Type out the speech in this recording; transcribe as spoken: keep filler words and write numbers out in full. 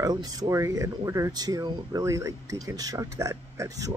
Own story in order to really like deconstruct that, that story.